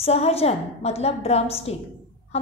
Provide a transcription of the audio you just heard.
सहजन मतलब ड्रमस्टिक।